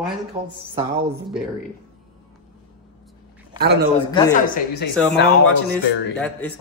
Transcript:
Why is it called Salisbury? I don't know. It's good. That's how you say it. You say So my mom watching this, that is.